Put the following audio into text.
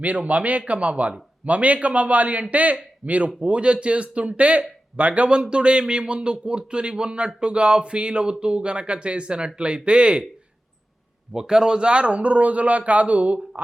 మీరు మమేకం అవ్వాలి. మమేకం అవ్వాలి అంటే మీరు పూజ చేస్తుంటే భగవంతుడే మీ ముందు కూర్చుని ఉన్నట్టుగా ఫీల్ అవుతూ గనక చేసినట్లయితే ఒక రోజా రెండు రోజులా కాదు,